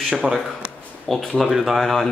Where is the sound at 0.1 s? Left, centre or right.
Centre.